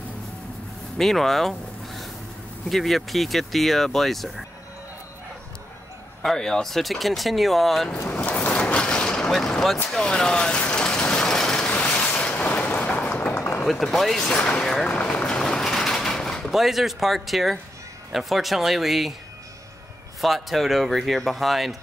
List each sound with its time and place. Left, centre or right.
0.9 s a sound: centre
2.7 s speech: centre
6.2 s speech: centre
8.1 s vehicle: left
9.3 s speech: centre
9.8 s vehicle: centre
12.0 s boat: left
12.8 s a sound: left
13.3 s a sound: left
13.7 s speech: centre
14.3 s speech: centre
15.3 s a sound: centre
18.1 s speech: centre
20.2 s speech: centre